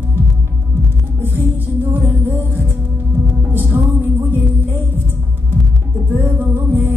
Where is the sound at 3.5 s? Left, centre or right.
Right.